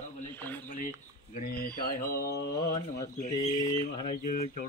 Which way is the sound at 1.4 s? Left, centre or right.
Left.